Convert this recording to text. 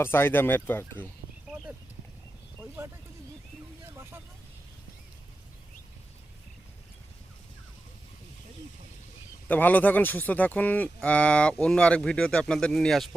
চাহিদা মেটবে আর কি। আমাদের ওই বাটা যদি দুধ কিনে নিয়ে বাসা। তো ভালো থাকুন, সুস্থ থাকুন। অন্য আরেক ভিডিওতে আপনাদের নিয়ে আসবো।